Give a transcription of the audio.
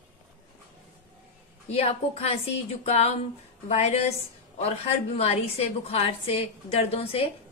ये आपको खांसी, जुकाम, वायरस और हर बीमारी से, बुखार से, दर्दों से।